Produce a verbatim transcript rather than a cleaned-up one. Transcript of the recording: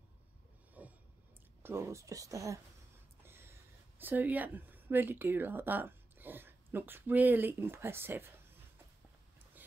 Drawers just there. So yeah, really do like that. Looks really impressive.